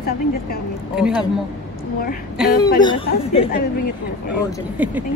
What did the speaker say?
Something, just tell me. Can you have more? More vanilla sauce? Yes, I will bring it more for you. Okay. Thank